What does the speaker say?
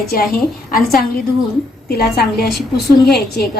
आहे आणि चांगली धुवून तिला चांगली अशी पुसून घ्यायची. एका.